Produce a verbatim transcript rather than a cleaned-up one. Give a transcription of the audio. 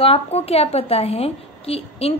तो आपको क्या पता है कि इन।